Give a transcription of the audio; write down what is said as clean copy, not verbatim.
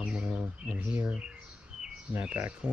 Somewhere in here, in that back corner.